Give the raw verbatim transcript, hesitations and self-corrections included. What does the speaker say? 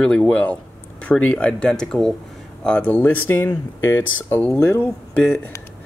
Really well. Pretty identical. Uh, the listing, it's a little bit